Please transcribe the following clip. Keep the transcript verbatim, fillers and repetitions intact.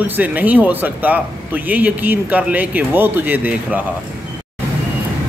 तुझसे नहीं हो सकता तो ये यकीन कर ले कि वो तुझे देख रहा है।